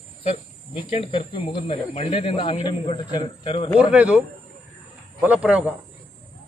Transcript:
Sir, weekend curfew ಮುಗಿದ್ಮೇಲೆ ಮಂಡ್ಯದಿಂದ ಅಂಗಡಿ ಮುಂಗಟ್ಟು ತೆರವು. ಮೂರನೇದು ಬಲಪ್ರಯೋಗ.